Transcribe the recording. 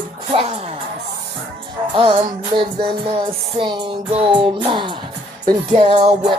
Christ. I'm living a single life. Been down with